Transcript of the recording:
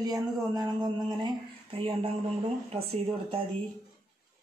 ഇല്ലയെന്ന് തോന്നുകയാണെങ്കിൽ ഒന്നിങ്ങനെ കൈ കൊണ്ട് അങ്ങോട്ടും ഇങ്ങോട്ടും പ്രസ് ചെയ്ത് കൊടുത്താൽ മതി.